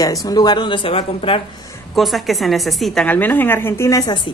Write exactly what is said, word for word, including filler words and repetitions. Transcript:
Es un lugar donde se va a comprar cosas que se necesitan, al menos en Argentina es así.